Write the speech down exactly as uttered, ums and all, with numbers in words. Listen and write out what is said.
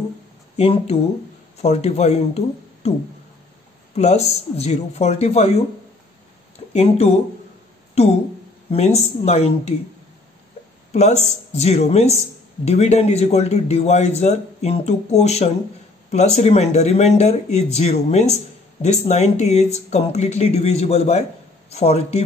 Into forty-five into two plus zero. forty-five into two means ninety plus zero means dividend is equal to divisor into quotient plus remainder. Remainder is zero, means this ninety is completely divisible by forty.